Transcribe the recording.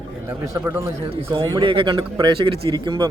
എല്ലാവർക്കും ഇഷ്ടപ്പെട്ടെന്ന്. കോമഡിയൊക്കെ കണ്ട് പ്രേക്ഷകർ ചിരിക്കുമ്പം.